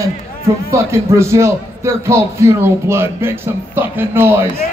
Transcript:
From fucking Brazil. They're called Funeral Blood. Make some fucking noise.